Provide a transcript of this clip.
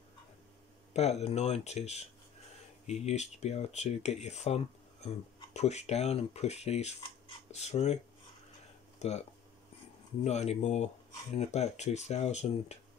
About the 90s, you used to be able to get your thumb and push down and push these through, but not anymore. In about 2000.